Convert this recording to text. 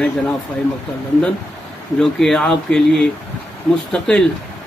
जनाब फ़हीम अख्तर लंदन, जो कि आपके लिए मुस्तकिल।